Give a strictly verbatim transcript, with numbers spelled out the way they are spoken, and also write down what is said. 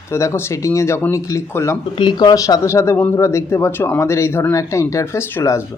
তো দেখো, সেটিংয়ে যখনই ক্লিক করলাম, তো ক্লিক করার সাথে সাথে বন্ধুরা দেখতে পাচ্ছ আমাদের এই ধরনের একটা ইন্টারফেস চলে আসবে।